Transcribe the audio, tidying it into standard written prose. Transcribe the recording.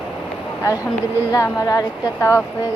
আলহামদুলিল্লাহ আমার আরেকটা তাওয়াফ হয়ে।